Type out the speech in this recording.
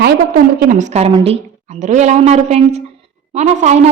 సాయి భక్తులందరికీ నమస్కారం అండి. అందరూ ఎలా ఉన్నారు ఫ్రెండ్స్? మన సాయినాథ్.